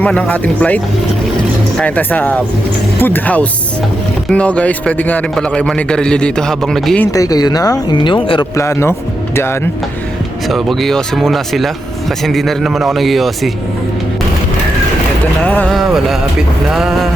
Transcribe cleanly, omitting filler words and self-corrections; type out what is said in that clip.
Naman ang ating flight. Kain tayo sa food house. No guys, pwede nga rin pala kayo manigarilyo dito habang naghihintay kayo ng inyong eroplano dyan. So mag muna sila kasi hindi na rin naman ako nag. Ito na, malapit na.